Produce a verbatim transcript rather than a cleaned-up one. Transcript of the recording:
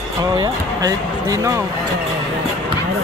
Oh yeah, I do you know?